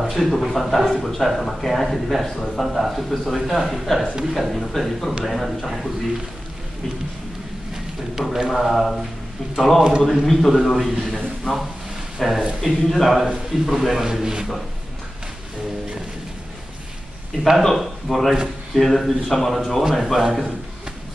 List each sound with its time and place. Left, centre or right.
0.0 s a man's voice: centre
7.7 s a sound: centre
8.5 s a man's voice: centre
11.1 s a man's voice: centre
12.2 s a man's voice: centre
17.4 s a man's voice: centre